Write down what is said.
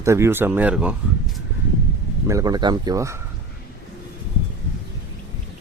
View செம்மையாக இருக்கும். மேலே கொண்டு காமிக்கவா?